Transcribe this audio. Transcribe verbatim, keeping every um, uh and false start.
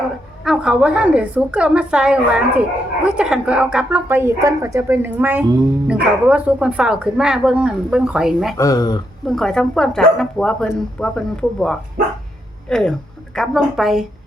เอาเขาว่าท่านเดี๋ยวสุกก็เอามาใส่วางสิเฮ้ยจะหันก็เอากลับลงไปอีกก่อนก็จะไปหนึ่งไหม อืม หนึ่งเขาก็ว่าสุกคนเฝ้าขึ้นมาเบิ่งหั่นเบิ่งข่อยเห็นไหม เออ เบิ่งข่อยทำความสะอาดน้ำผัวเพิ่นผัวเพิ่นผู้บอก เออ กลับลงไป